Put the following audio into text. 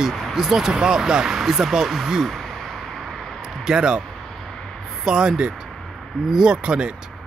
It's not about that. It's about you. Get up, find it, work on it.